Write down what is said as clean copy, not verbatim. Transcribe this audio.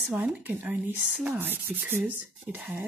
This one can only slide because it has